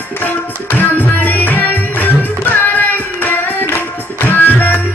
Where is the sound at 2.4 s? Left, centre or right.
Left.